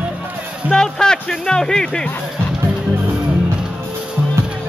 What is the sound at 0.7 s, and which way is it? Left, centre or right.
Music, centre.